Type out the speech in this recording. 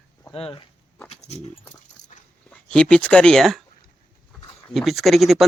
हा. ही पिचकारी आहे. ही पिचकारी किती?